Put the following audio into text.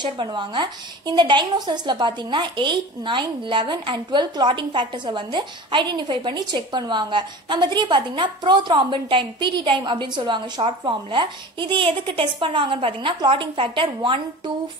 பண்ணுவாங்க. இந்த டயக்னோசிஸ்ல பார்த்தீங்கன்னா 8, 9, 11 அண்ட் 12 கிளாட்டிங் ஃபேக்டர்ஸை வந்து ஐடென்டிஃபை பண்ணி செக் பண்ணுவாங்க. நம்பர் 3 பார்த்தீங்கன்னா ப்ரோத்ராம்பின் டைம், பிடி டைம் அப்படின்னு சொல்லுவாங்க ஷார்ட் ஃபார்ம்ல. இது எதுக்கு டெஸ்ட் பண்ணுவாங்கன்னு பார்த்தீங்கன்னா கிளாட்டிங் ஃபேக்டர் 1, 2,